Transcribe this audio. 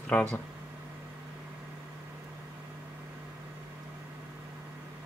Zdradzę.